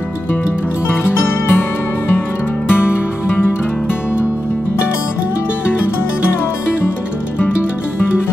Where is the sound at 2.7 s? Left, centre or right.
Left.